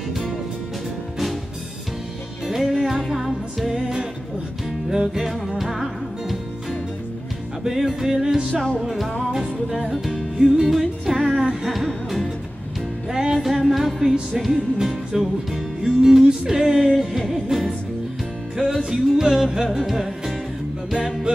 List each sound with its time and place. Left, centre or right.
2.4 s music: centre
3.8 s music: centre
5.6 s music: centre
8.7 s music: centre
13.1 s music: centre
13.5 s music: centre
18.8 s music: centre
21.0 s music: centre